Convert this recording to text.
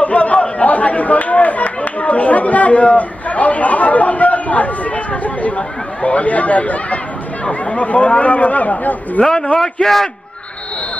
Lan hakem!